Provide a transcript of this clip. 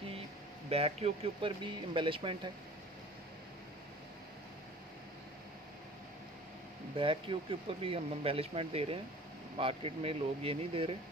Back योक के ऊपर भी एम्बेलिशमेंट है, बैक योक के ऊपर भी हम एम्बेलिशमेंट दे रहे हैं। मार्केट में लोग ये नहीं दे रहे।